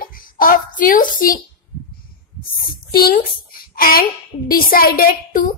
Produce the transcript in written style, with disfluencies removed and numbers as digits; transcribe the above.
a few things and decided to.